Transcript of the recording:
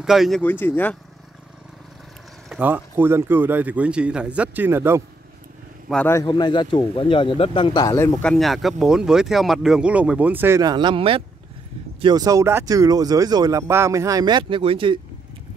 Cây nhé quý anh chị nhé. Đó, khu dân cư ở đây thì quý anh chị thấy rất chi là đông. Và đây, hôm nay gia chủ có nhờ nhà đất đăng tải lên một căn nhà cấp 4 với theo mặt đường quốc lộ 14C là 5 m. Chiều sâu đã trừ lộ giới rồi là 32 m nhé quý anh chị.